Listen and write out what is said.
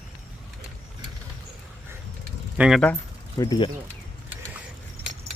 എങ്ങട്ടാ? വീട്ടിലേക്ക്.